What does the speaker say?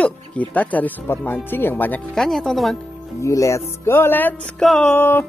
Yuk, kita cari spot mancing yang banyak ikannya teman-teman. Yuk, let's go, let's go.